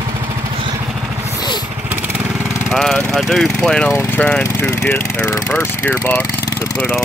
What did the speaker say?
I do plan on trying to get a reverse gearbox to put on.